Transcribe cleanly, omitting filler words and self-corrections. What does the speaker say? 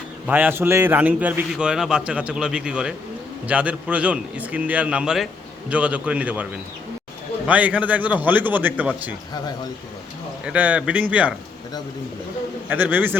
ভাই আসলে running pair বিক্রি করে না, বাচ্চা কাচ্চাগুলো বিক্রি করে। যাদের প্রয়োজন স্ক্রিন দেওয়ার নাম্বারে যোগাযোগ করে নিতে পারবেন। ভাই, এখানে তো একজন হলিকোপা দেখতে পাচ্ছি। হ্যাঁ ভাই, হলিকোপা। এটা ব্রিডিং পেয়ার? এটা ব্রিডিং পেয়ার। এদের বেবি।